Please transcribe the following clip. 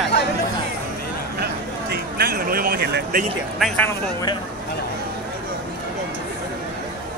จริงนั่งอยู่ตรงนู้นยังมองเห็นเลยได้ยินเสียงนั่งข้างลำโพงไหม